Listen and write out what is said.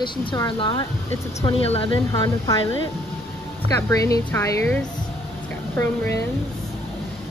Addition to our lot, it's a 2011 Honda Pilot. It's got brand new tires. It's got chrome rims.